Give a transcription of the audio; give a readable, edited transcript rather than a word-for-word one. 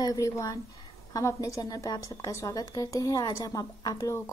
Everyone, हम अपने channel पर आप सबका स्वागत करते हैं। आज हम आप लोगों को।